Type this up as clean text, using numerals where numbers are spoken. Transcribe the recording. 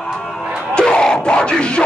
Tropa de